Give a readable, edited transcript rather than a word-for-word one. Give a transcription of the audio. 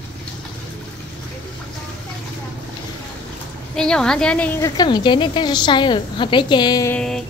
Nej nyob hab thiab nej keej ces nej teeb sai sai, ho peb ces.